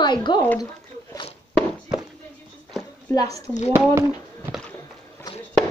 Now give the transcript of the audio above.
My God. Last one.